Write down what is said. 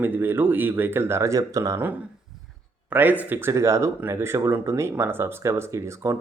8,000 ఈ వెహికల్ ధర చెప్తున్నాను. ప్రైస్ ఫిక్స్డ్ కాదు, నెగోషియబుల్ ఉంటుంది. మన సబ్స్క్రైబర్స్కి డిస్కౌంట్.